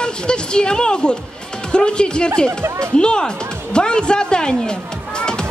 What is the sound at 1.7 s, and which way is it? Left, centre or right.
Music, left.